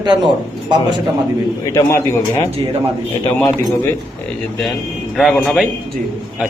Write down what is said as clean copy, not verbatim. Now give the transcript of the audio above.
নর, বাম পাশেরটা মাদি ভাই। এটা মাদি হবে, হ্যাঁ? জি, এটা মাদি। এটা মাদি হবে। এই যে দেন ড্রাগন, হ্যাঁ ভাই? জি।